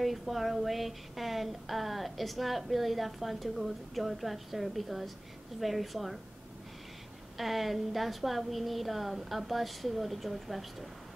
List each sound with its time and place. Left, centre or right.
0.0 s speech: centre
7.3 s speech: centre